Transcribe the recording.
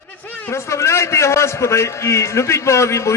Прославляйте Господа і любіть Бога, Він, бо